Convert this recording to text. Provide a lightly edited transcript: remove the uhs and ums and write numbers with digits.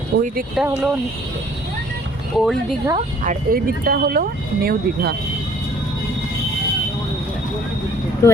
ওই দিকটা হলো ওল্ড দীঘা আর এই দিকটা হলো নিউ দীঘা। তো।